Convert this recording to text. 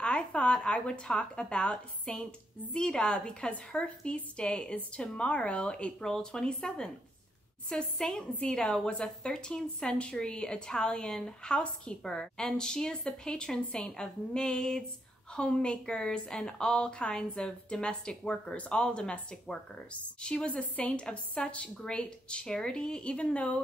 I thought I would talk about Saint Zita because her feast day is tomorrow, April 27th. So Saint Zita was a 13th century Italian housekeeper, and she is the patron saint of maids, homemakers, and all kinds of domestic workers, all domestic workers. She was a saint of such great charity, even though